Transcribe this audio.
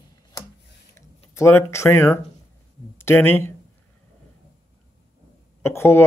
Athletic trainer Danny Acola.